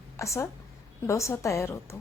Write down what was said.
असा डोसा तयार होतो.